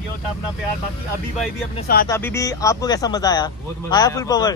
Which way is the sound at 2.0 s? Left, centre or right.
Centre.